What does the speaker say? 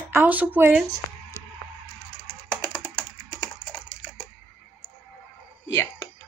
House of Wales. Yeah.